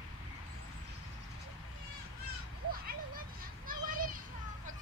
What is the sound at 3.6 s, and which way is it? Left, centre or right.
Children playing, right.